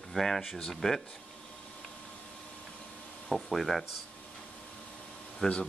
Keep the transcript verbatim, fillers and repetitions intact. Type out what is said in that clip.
Vanishes a bit. Hopefully that's visible.